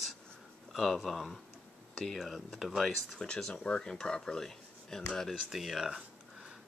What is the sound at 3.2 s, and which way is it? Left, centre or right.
Speech, left.